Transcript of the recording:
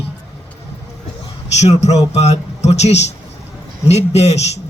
শ্রীল প্রভুপাদ 25 নির্দেশ।